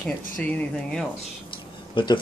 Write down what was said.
Can't see anything else. But the